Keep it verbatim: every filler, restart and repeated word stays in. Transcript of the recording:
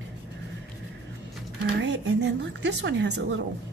All right, and then look, this one has a little